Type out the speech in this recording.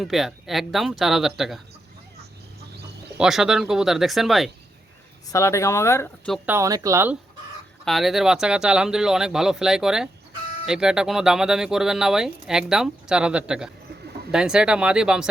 Pair একদম 4000 টাকা। অসাধারণ কবুতর দেখছেন ভাই, সালাটে কামাগার, চোখটা অনেক লাল। আর এদের বাচ্চা কাচ্চা আলহামদুলিল্লাহ অনেক ভালো ফ্লাই করে। এই পেয়ারটা কোনো দামাদামি করবেন না ভাই, একদম 4000 টাকা। ডাইন সাইডটা মাদি, বাম।